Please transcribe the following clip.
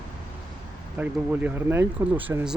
Так доволі гарненько, ну ще не.